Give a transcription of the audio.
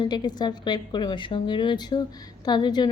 চ্যানেলটাকে সাবস্ক্রাইব করে আমার সঙ্গে রয়েছো তাদের জন্য।